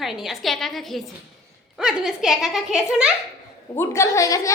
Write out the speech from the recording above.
খায়নি আজকে, একা একা খেয়েছে। মা, তুমি আজকে একা একা খেয়েছো না? গুড গার্ল হয়ে গেছে।